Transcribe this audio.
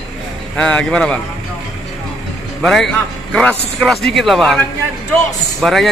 Nah, gimana Bang? Barang keras keras dikit lah Bang. Barangnya jos. Barangnya.